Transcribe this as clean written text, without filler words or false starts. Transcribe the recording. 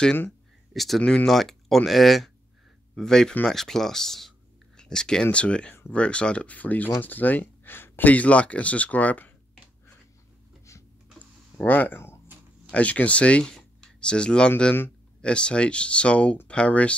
It's the new Nike On Air Vapormax Plus. Let's get into it. Very excited for these ones today. Please like and subscribe. Right, as you can see, it says London, SH, Seoul, Paris.